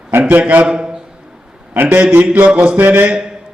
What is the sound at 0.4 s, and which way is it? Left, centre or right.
Speech, right.